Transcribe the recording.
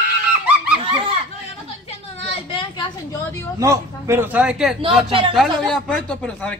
No, yo no estoy diciendo nada, vean qué hacen, yo digo. No, pero ¿sabe qué? No, la Chantal lo había puesto, pero ¿sabe